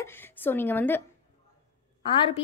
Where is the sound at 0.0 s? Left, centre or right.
Centre.